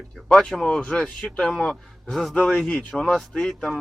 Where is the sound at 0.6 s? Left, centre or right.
Centre.